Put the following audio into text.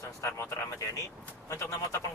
Star Motor Ahmad Yani. Untuk nomor telepon.